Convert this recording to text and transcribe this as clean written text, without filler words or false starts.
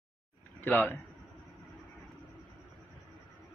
चला ले।